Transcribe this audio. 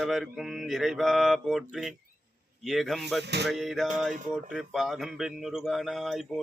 அவர்க்கும் இறைவா போற்றி, ஏகம்பத்துரையைதாய் போற்றி, பாகம் பெண்ணுருவானாய்.